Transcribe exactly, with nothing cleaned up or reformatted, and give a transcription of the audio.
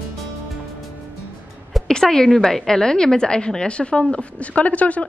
Ik sta hier nu bij Ellen. Je bent de eigenaresse van, of kan ik het zo zeggen?